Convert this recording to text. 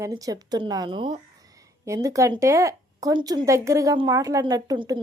అని చెప్తున్నాను. ఎందుకంటే కొంచెం దగ్గరగా మాట్లాడినట్టు ఉంటుంది.